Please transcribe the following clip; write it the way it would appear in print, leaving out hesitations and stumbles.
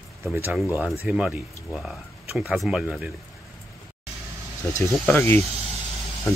그 다음에 작은 거 한 3마리. 와, 총 5마리나 되네. 자, 제 손가락이 한